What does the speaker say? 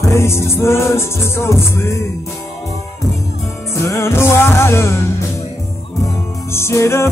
Faces blurs, just go sleep. Turn the whiter shade of.